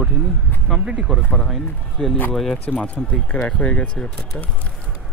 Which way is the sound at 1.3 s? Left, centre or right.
Centre.